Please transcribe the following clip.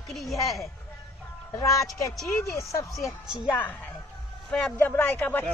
बिक्री है। राज के चीज सबसे अच्छी है। पर अब जब राय का बच्चा।